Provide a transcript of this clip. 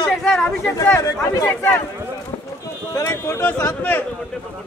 Sir, Abhishek sir, Abhishek sir. Sir एक photo साथ में।